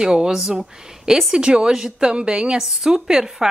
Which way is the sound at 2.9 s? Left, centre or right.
Centre.